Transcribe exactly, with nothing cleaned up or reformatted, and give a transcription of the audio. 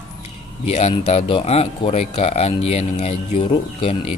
Bi anta doa kurekaan yen ngajurukeun.